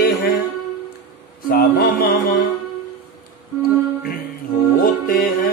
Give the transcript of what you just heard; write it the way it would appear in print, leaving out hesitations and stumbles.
हैं, सा मा मा होते हैं।